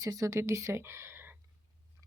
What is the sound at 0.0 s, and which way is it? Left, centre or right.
Speech, right.